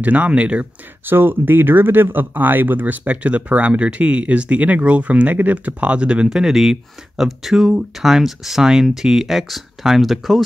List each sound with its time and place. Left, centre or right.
0.0 s speech: right
1.0 s speech: right; by 10.4 s centre